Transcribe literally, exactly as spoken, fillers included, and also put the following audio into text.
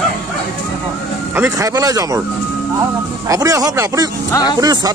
আমি খাই পেলাই যাম আৰু। আপুনি আহক না, আপুনি আপুনি।